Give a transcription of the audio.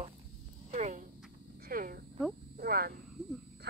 3, 2, 1.